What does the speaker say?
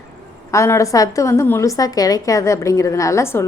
அதனோட சத்து வந்து முழுசாக கிடைக்காது அப்படிங்கிறதுனால.